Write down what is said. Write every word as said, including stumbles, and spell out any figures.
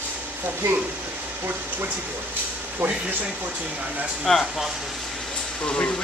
Fourteen. Four, twenty-four. Twenty. You're saying fourteen, I'm asking you, is it possible to do that? We,